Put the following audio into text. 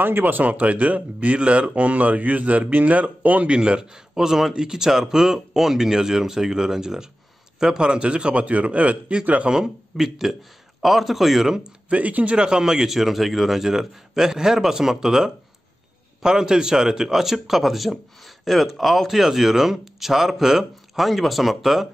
Hangi basamaktaydı? Birler, onlar, yüzler, binler, on binler. O zaman 2 çarpı 10.000 yazıyorum sevgili öğrenciler. Ve parantezi kapatıyorum. Evet, ilk rakamım bitti. Artı koyuyorum ve ikinci rakama geçiyorum sevgili öğrenciler. Ve her basamakta da parantez işareti açıp kapatacağım. Evet, 6 yazıyorum. Çarpı hangi basamakta?